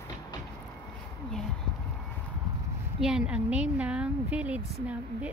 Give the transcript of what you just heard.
Yeah. Yan ang name ng village na.